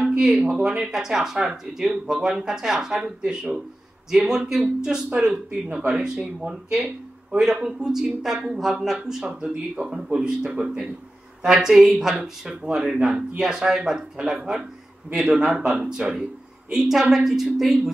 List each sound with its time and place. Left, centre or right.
0.2 s speech: centre
5.7 s speech: right
6.4 s speech: centre
16.7 s speech: centre